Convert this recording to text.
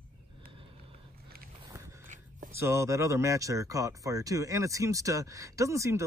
So that other match there caught fire too, and it doesn't seem to